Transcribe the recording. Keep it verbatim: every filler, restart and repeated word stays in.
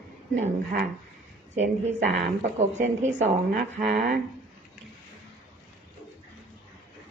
หนึ่งค่ะ เส้นที่สามประกบเส้นที่สองนะคะ